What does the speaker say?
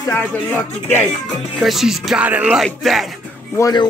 Size a lucky day, cause she's got it like that. Wonder.